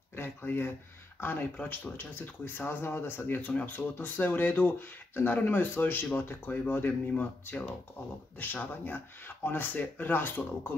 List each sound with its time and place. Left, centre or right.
0.1 s speech: left